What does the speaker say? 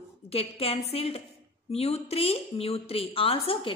get cancelled, mu 3 mu 3 also get.